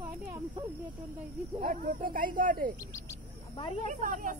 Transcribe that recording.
টোটো কাই কটে? বাড়ি।